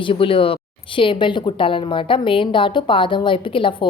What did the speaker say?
Visible shape belt కుట్టాలన్నమాట. Main dot పాదం వైపుకి ఇలా.